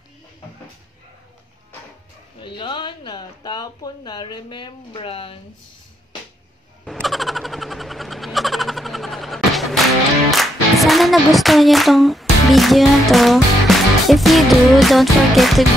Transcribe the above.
Wala na. Tapon na. Remembrance. Remembrance na lang. Sana nagustuhan niyo tong video na to. If you do, don't forget to